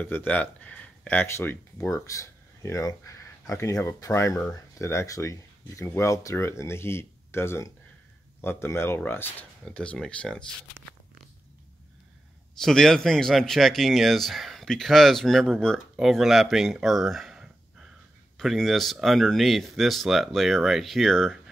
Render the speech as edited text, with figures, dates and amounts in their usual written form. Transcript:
That actually works. You know, how can you have a primer that actually you can weld through it and the heat doesn't let the metal rust? That doesn't make sense. So the other things I'm checking is, because remember we're overlapping or putting this underneath this layer right here.